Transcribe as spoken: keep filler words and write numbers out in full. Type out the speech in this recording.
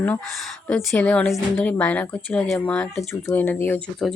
তো ছেলে অনেক দিন ধরে বায়না করছিল যে মা একটা জুতো এনে দিও, জুতো।